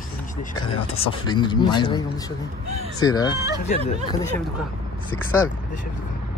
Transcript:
Cara, ela tá sofrendo demais, mano. Vamos deixar aí. Será? Viado, cadê a chave do carro? Você que sabe. Cadê a chave do carro?